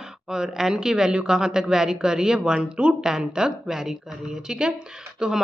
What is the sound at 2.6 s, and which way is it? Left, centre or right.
Speech, right.